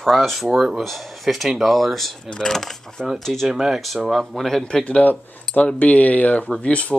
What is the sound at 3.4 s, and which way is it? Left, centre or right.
Speech, centre.